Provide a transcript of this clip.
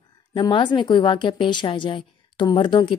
नमाज में कोई वाक़या पेश आ जाए तो मर्दों की।